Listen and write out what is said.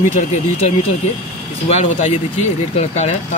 Metre के, digital meter के इस वायर होता है। ये देखिए रेड कलर का है।